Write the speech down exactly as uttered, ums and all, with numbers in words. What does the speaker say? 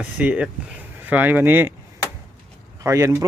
ซี เอ็กซ์ ไฟว์ วันนี้ คอเย็น.